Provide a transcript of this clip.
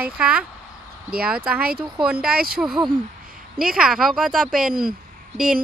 คะ เดี๋ยวจะให้ทุกคนได้ชม นี่ค่ะเขาก็จะเป็นดิน